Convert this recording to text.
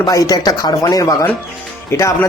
বা এটা একটা খাড়পানের বাগান। এটা আপনার।